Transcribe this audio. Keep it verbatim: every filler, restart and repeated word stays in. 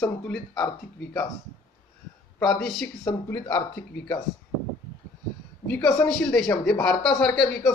संतुलित आर्थिक विकास, प्रादेशिक संतुलित आर्थिक विकास. विकसनशील देशामध्ये, भारतासारख्या विकस.